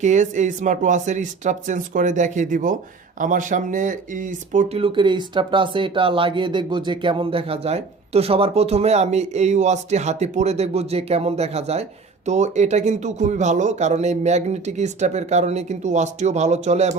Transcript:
Case এই smart ওয়াচের strap change করে দেখিয়ে দিব। আমার সামনে এই স্পোর্টি লুকের এই স্ট্রাপটা আছে, এটা লাগিয়ে দেখব যে কেমন দেখা যায়। তো সবার প্রথমে আমি এই ওয়াচটি হাতে পরে দেখব যে কেমন দেখা যায়। তো এটা কিন্তু খুবই ভালো, কারণ এই ম্যাগনেটিক স্ট্র্যাপের কারণে কিন্তু ওয়াচটিও ভালো চলে। এবং